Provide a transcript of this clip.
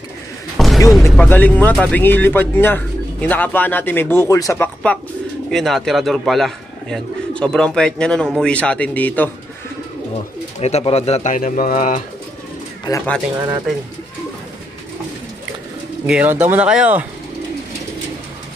Yun, nagpagaling muna, tabingi lipad niya. Yung nakapaa natin, may bukol sa pakpak. Yun, natirador pala. Ayan. Sobrang payat niya no, nung umuwi sa atin dito. Oh, ito, parada na tayo ng mga kalapate nga natin. Okay, ronda muna kayo.